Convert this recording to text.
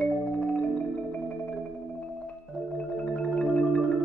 (no speech)